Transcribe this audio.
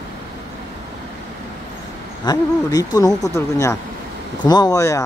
아이고, 우리 이쁜 호구들 그냥 고마워요.